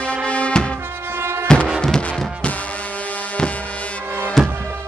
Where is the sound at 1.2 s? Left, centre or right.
Right.